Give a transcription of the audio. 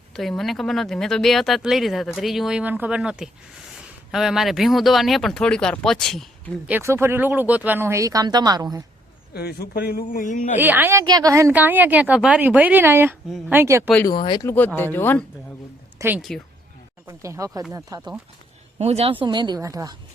તો એ મને ખબર નહોતી. મેં તો બે હતા તો લઈ લીધા હતા, ત્રીજું હોય એ મને ખબર નહોતી. હવે મારે ભીહું દોવાની હે, પણ થોડીક વાર પછી. એક સુફરી લુગડું ગોતવાનું હે, એ કામ તમારું હે. એ સુફરી લુગડું એમ ના. એ અહીંયા ક્યાંક હે ને કાં અહીંયા ક્યાંક ભારી ભરી ને અહીંયા અહીં ક્યાંક પડ્યું હોય, એટલું ગોત દેજો હો ને. Thank you. પણ ક્યાંય હક જ નથી થતો. હું જાઉં છું મહેંદી વાઢવા.